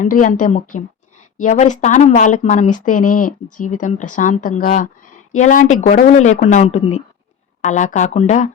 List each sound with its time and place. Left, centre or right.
0.0 s speech: left